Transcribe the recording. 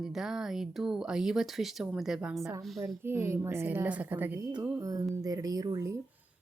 ಇದು 50 ಫಿಶ್ ತೊಗೊಂಬಂದೆ ಬಾಂಗ್ಡಾ. ಸಾಂಬಾರಿಗೆ ಮಸಾಲೆ ಎಲ್ಲ ಸಖತ್ತಾಗಿತ್ತು. ಒಂದೆರಡು ಈರುಳ್ಳಿ.